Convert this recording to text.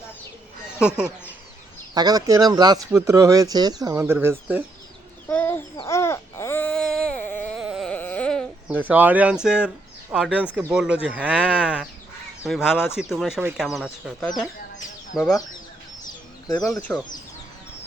দেখা যাক এরম রাজপুত্র হয়েছে আমাদের ভেস্তে। দেখছো, অডিয়েন্সকে বললো যে হ্যাঁ আমি ভালো আছি, তোমরা সবাই কেমন আছো, তাই না বাবা? তাই বলেছো।